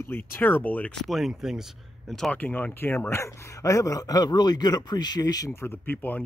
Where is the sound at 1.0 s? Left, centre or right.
Centre.